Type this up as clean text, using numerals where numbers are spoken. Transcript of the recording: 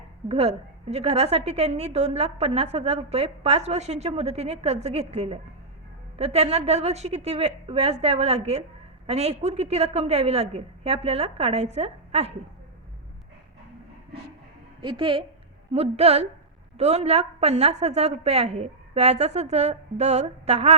घर, म्हणजे घरासाठी त्यांनी 2,50,000 रुपये 5 वर्षांच्या मुदतीने कर्ज घेतलेलं आहे. तर त्यांना दरवर्षी किती व्याज द्यावं लागेल आणि एकूण किती रक्कम द्यावी लागेल हे आपल्याला काढायचं आहे. इथे मुद्दल 2,50,000 रुपये आहे, व्याजाचा दर 10.